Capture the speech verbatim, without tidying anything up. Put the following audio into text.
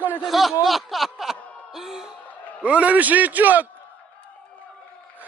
Kalede bir gol. Öyle bir şey hiç yok.